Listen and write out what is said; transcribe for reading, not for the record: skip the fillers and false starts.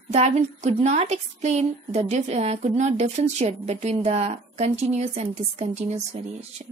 Darwin could not explain could not differentiate between the continuous and discontinuous variation.